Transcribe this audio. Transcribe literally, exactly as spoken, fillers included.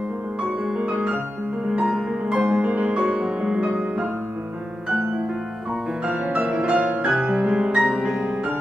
(no speech)